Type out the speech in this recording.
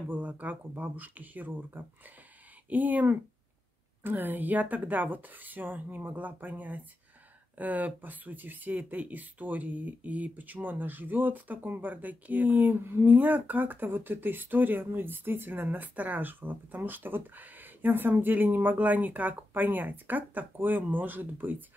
Было как у бабушки-хирурга. И я тогда вот все не могла понять, по сути, всей этой истории и почему она живет в таком бардаке. И меня как-то вот эта история, ну, действительно настораживала, потому что вот я на самом деле не могла никак понять, как такое может быть.